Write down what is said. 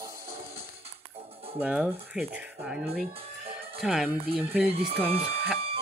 Well, it's finally time. The Infinity Stones.